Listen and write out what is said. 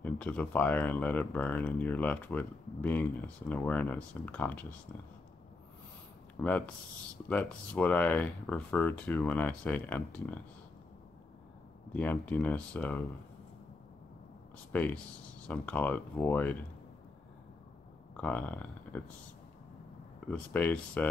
into the fire and let it burn, and you're left with beingness and awareness and consciousness. And that's what I refer to when I say emptiness. The emptiness of space. Some call it void. It's the space